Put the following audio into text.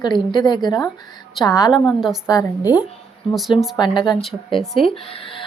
ఇక్కడ ఇంటి దగ్గర చాలామంది వస్తారండి, ముస్లిమ్స్ పండగ అని చెప్పేసి.